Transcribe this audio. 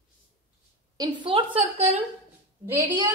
In fourth circle, radius